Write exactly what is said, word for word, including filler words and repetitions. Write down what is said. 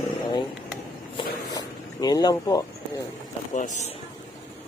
Okay. Ngayon lang po. Ayan. Tapos,